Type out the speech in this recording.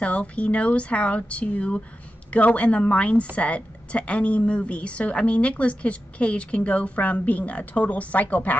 He knows how to go in the mindset to any movie. So, I mean, Nicolas Cage can go from being a total psychopath.